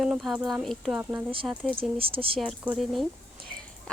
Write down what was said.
জন্য ভাবলাম একটু আপনাদের সাথে জিনিসটা শেয়ার করে নিই।